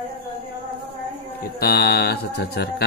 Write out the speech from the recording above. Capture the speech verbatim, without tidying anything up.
Kita sejajarkan.